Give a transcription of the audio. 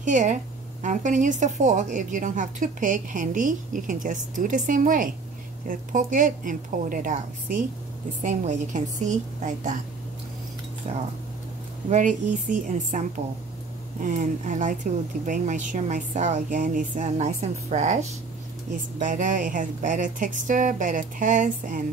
Here, I'm going to use the fork. If you don't have toothpick handy, you can just do the same way. Just poke it and pull it out. See? The same way. You can see like that. So, very easy and simple. And I like to devein my shrimp myself. Again, it's nice and fresh. It's better. It has better texture, better taste, and